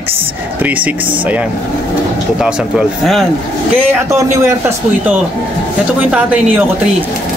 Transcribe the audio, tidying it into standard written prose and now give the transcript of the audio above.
36, ayan. 2012. Ayan. Kay Attorney Huertas po ito. Ito po yung tatay ni Yoko 3.